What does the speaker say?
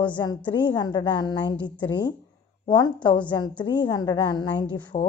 1393, 1394.